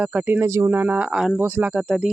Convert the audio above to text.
ಕಠಿಣ ಜೀವನಾನ ಅನುಭವಿಸ್ಲಾಕತ್ತದಿ.